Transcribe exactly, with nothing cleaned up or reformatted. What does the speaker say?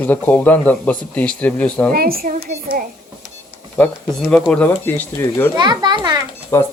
Şurada koldan da basıp değiştirebiliyorsun, anladın mı? Ben şunu hızlı. Bak hızını, bak orada, bak değiştiriyor, gördün mü? Ver bana. Bas.